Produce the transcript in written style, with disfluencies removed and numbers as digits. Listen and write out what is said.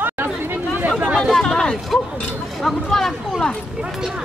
Wakutwala kula.